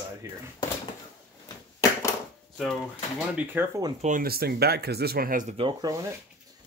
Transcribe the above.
Side here. So you want to be careful when pulling this thing back because this one has the Velcro in it.